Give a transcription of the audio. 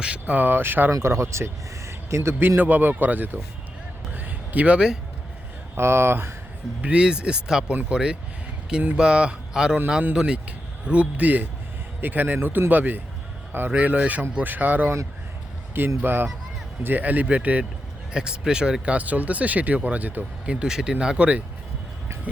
সারণ করা হচ্ছে, কিন্তু ভিন্নভাবেও করা যেত। কিভাবে? ব্রিজ স্থাপন করে কিংবা আরও নান্দনিক রূপ দিয়ে এখানে নতুনভাবে রেলওয়ে সম্প্রসারণ কিংবা যে এলিভেটেড এক্সপ্রেসওয়ের কাজ চলতেছে সেটিও করা যেত, কিন্তু সেটি না করে।